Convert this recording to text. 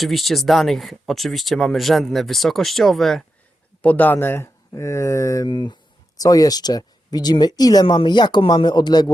Oczywiście z danych, oczywiście mamy rzędne wysokościowe podane. Co jeszcze? Widzimy, ile mamy, jaką mamy odległość.